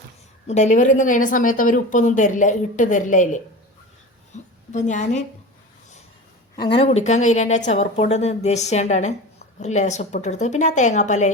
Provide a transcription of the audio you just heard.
Delivery ഒന്നും കഴിയുന്ന സമയത്ത് അവർ ഉപ്പൊന്നും തരില്ല, ഇട്ട് തരില്ല അതിൽ. അപ്പോൾ ഞാൻ അങ്ങനെ കുടിക്കാൻ കഴിയില്ല, ആ ചവർപ്പുണ്ടെന്ന് ഉദ്ദേശിച്ചാണ്ടാണ് ഒരു ലേശം ഉപ്പിട്ടെടുത്തത്. പിന്നെ ആ തേങ്ങാപ്പാൽ.